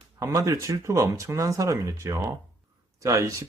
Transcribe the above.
한마디로 질투가 엄청난 사람이었지요. 자,